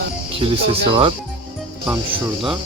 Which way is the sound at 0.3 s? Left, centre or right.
Right.